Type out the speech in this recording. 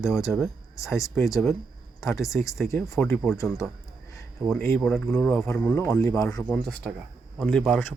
দেওয়া যাবে। সাইজ পেয়ে যাবেন 36 থেকে 40 পর্যন্ত। এবং এই প্রোডাক্টগুলোর অফার মূল্য অনলি 1250 টাকা, অনলি 1200।